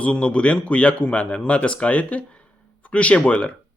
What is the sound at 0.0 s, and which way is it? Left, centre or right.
Speech, left.